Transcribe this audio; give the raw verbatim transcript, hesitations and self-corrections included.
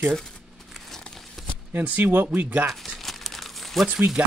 Here and see what we got. What's we got?